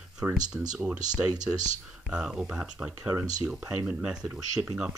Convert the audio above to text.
For instance, order status, or perhaps by currency or payment method or shipping option.